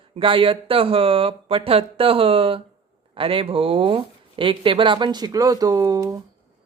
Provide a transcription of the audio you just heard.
गायतः, पठतः. अरे भाऊ, एक टेबल आपण शिकलो होतो.